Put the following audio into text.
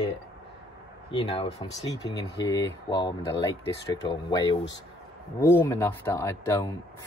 You know, if I'm sleeping in here while I'm in the Lake District or in Wales, warm enough that I don't